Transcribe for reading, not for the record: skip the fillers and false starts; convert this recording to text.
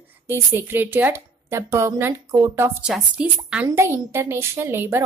The Secretariat, the Permanent Court of Justice and the International Labour